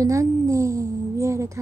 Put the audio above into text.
안내 위아래 다.